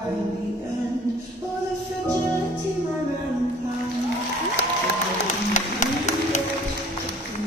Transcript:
The end, or the fragility my Valentine.